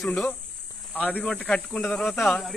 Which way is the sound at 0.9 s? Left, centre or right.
Left.